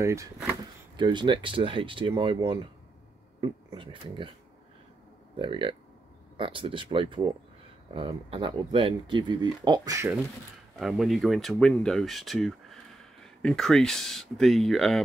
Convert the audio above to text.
Goes next to the HDMI one. Oop, where's my finger? There we go. That's the DisplayPort. And that will then give you the option when you go into Windows to increase the